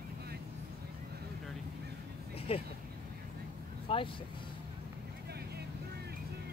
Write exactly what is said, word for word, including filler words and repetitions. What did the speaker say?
Dirty. Five six.